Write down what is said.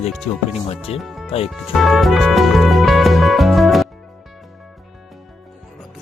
দেখছি ওপেনিং হচ্ছে, তাই একটু ছোট্ট করে ছবি তুলে।